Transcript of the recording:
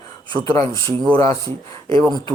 সুতরাং সিংহ রাশি এবং